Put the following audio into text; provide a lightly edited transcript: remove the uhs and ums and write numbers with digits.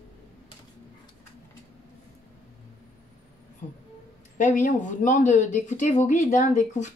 Ben oui, on vous demande d'écouter vos guides, hein,